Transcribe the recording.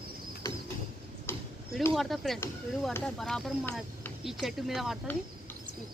పిడుగు పడతా ఫ్రెండ్స్, పిడుగు పడితే బరాబర్ మన ఈ చెట్టు మీద పడుతుంది.